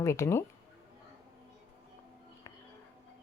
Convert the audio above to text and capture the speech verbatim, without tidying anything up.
వీటిని.